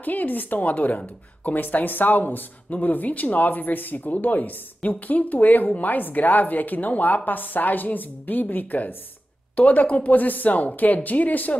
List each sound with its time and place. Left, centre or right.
0.0 s a woman's voice: left